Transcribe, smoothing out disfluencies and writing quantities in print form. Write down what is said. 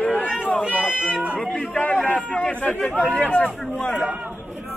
L'hôpital, la Pitié-Salpêtrière, c'est plus loin là.